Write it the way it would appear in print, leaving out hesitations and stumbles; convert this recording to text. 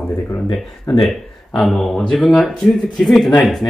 出てくるんで、なんで、自分が気づいてないんですね。